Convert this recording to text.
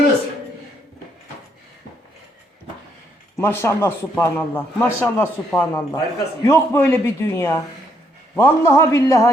Maşallah subhanallah. Maşallah subhanallah. Harikasın. Yok böyle bir dünya. Vallahi billahi.